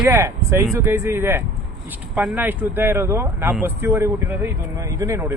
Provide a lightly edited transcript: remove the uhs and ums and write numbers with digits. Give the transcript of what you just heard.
ಇದೆ ಸೈಜು ಗೈಜು ಇದೆ. ಇಷ್ಟು ಪನ್ನ, ಇಷ್ಟು ಉದ್ದ ಇರೋದು. ನಾವು ಬಸ್ತಿವರೆಗೆ ಹುಟ್ಟಿರೋದು ಇದನ್ನೇ ನೋಡಿ.